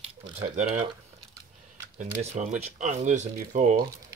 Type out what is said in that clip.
We'll take that out. And this one, which I loosened before,